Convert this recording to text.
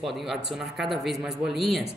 Podem adicionar cada vez mais bolinhas.